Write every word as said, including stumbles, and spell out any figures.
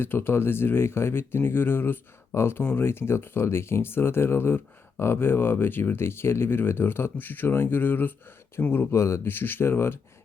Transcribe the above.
Totalde zirveyi kaybettiğini görüyoruz. altı on reytingde totalde ikinci sırada yer alıyor. A B ve A B C birde iki elli bir ve dört altmış üç oran görüyoruz. Tüm gruplarda düşüşler var.